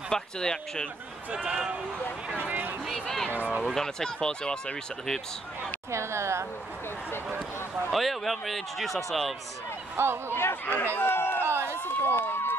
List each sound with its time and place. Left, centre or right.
0.1 s speech: centre
1.3 s a man's voice: right
2.3 s speech: right
2.9 s speech: centre
3.3 s speech: right
3.6 s speech: centre
5.9 s a woman's voice: right
7.9 s speech: centre
10.0 s speech: right
10.3 s speech: left
11.0 s run: left
11.4 s run: right
11.8 s run: left